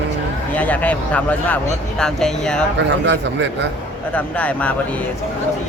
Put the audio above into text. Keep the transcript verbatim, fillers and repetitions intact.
เฮียอยากให้ผมทำร้อยสิบห้าผมก็ตามใจเฮียครับ ก็ทำได้สำเร็จนะ ก็ทำได้มาพอดี